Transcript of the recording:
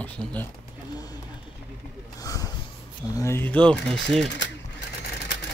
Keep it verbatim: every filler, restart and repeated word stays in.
And there you go. That's it.